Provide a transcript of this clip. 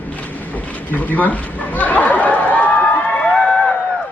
이거야?